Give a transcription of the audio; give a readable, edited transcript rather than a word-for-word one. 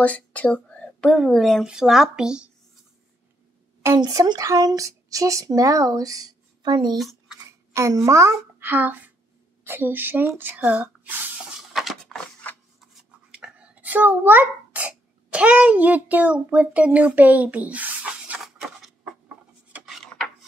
To wibbly and floppy. And sometimes she smells funny, and Mom have to change her. So what can you do with the new baby?